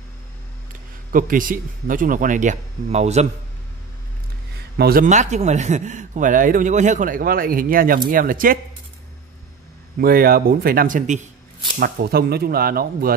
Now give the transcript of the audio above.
Cực kỳ xịn, nói chung là con này đẹp, màu dâm. Màu dâm mát chứ không phải là ấy đâu nhé, không lại các bác lại hình nghe nhầm em là chết. 14,5 cm. Mặt phổ thông, nói chung là nó cũng vừa.